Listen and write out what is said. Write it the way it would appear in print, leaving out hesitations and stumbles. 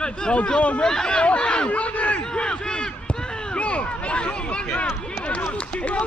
Well done, well done.